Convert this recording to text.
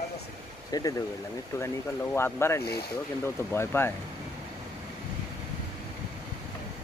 সেটাই তো বললাম, একটুখানি করলে ও হাত বাড়াইলেই তো, কিন্তু ও তো ভয় পায়।